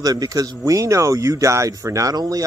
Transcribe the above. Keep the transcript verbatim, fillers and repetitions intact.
Them because we know you died for not only